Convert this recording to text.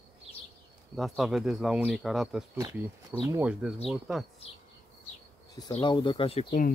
De asta vedeți la unii că arată stupii frumoși, dezvoltați și se laudă ca și cum